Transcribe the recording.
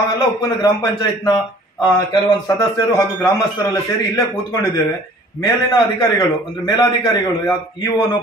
ನಾವೆಲ್ಲ ಉಪ್ಪುಂದ ಗ್ರಾಮ ಪಂಚಾಯತ್ನ ಕೆಲವೊಂದು ಸದಸ್ಯರು ಹಾಗೂ ಗ್ರಾಮಸ್ಥರೆಲ್ಲ ಸೇರಿ ಇಲ್ಲೇ ಕೂತ್ಕೊಂಡಿದ್ದೇವೆ. ಮೇಲಿನ ಅಧಿಕಾರಿಗಳು ಅಂದ್ರೆ ಮೇಲಾಧಿಕಾರಿಗಳು EOನು.